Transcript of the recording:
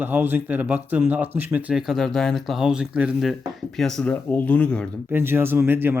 Housinglere baktığımda 60 metreye kadar dayanıklı housinglerin de piyasada olduğunu gördüm. Ben cihazımı MediaMarkt